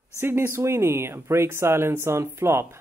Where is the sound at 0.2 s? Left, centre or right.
Right.